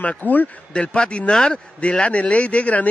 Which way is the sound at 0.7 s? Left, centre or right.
Centre.